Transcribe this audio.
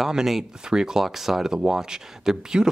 Dominate the 3 o'clock side of the watch. They're beautiful.